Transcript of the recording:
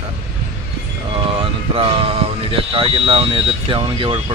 ನಂತರ ಅವನು ಹಿಡಿಯೋಕ್ಕಾಗಿಲ್ಲ, ಅವನು ಎದುರಿಸಿ ಅವನಿಗೆ ಹೊಡ್ಕೊಂಡು.